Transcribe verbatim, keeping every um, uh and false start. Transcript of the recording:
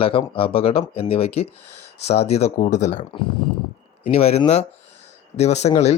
കലഹം, അപകടം എന്നിവയ്ക്ക് സാധ്യത കൂടുതലാണ്. ഇനി വരുന്ന ദിവസങ്ങളിൽ.